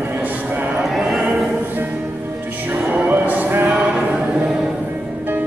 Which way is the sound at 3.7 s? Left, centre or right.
Centre.